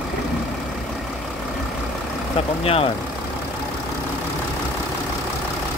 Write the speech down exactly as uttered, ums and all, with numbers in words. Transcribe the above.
Zapomniałem.